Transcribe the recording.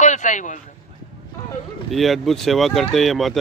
बिल्कुल सही बोल रहे। ये अद्भुत सेवा करते हैं ये माता।